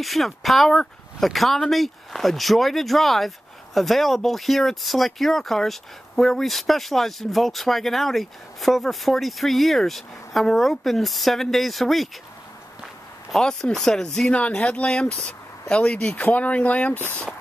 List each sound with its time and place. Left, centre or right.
0.0 s speech: centre
13.3 s speech: centre; by 17.2 s left